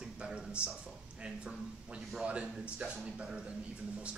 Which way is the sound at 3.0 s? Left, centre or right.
Centre.